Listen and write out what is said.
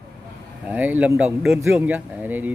Đấy, Lâm Đồng Đơn Dương nhá. Đấy, đi.